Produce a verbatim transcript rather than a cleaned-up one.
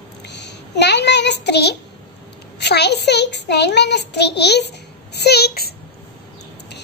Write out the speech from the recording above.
nine minus three, five, six. nine minus three is six.